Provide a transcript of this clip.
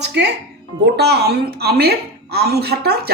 আজকে গোটা আমের আমঘাটা।